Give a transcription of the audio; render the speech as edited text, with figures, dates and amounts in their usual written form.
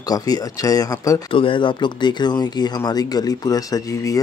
काफी अच्छा है यहाँ पर। तो गाइस आप लोग देख रहे होंगे कि हमारी गली पूरा सजी हुई है।